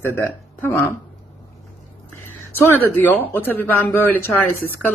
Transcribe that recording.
Dedi. Tamam. Sonra da diyor o tabii ben böyle çaresiz.